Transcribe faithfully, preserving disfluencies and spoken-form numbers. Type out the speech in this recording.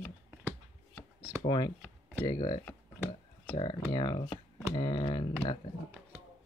Spoink, Diglett, Meowth, and nothing.